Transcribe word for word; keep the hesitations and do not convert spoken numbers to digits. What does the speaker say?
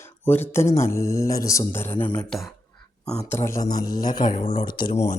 ഒരുത്തന് നല്ലൊരു സുന്ദരനാണ് കേട്ടോ. മാത്രമല്ല നല്ല കഴിവുള്ളിടത്തൊരു മോൻ.